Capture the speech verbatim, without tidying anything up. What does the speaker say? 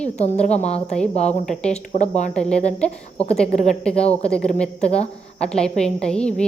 తొందరగా మాగుతాయి, బాగుంటాయి, టేస్ట్ కూడా బాగుంటాయి. లేదంటే ఒక దగ్గర గట్టిగా ఒక దగ్గర మెత్తగా అట్లా అయిపోయి ఉంటాయి ఇవి.